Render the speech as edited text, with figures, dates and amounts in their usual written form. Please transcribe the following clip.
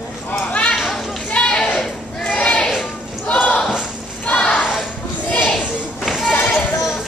1, 2, 3, 4, 5, 6, 7.